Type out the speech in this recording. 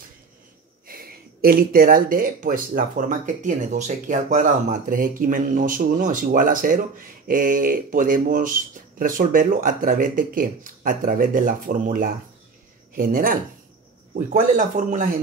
El literal D, pues la forma que tiene 2x al cuadrado más 3x menos 1 es igual a 0, podemos resolverlo a través de ¿qué? A través de la fórmula general. ¿Y cuál es la fórmula general?